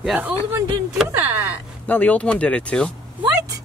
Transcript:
Yeah. The old one didn't do that. No, the old one did it too. What?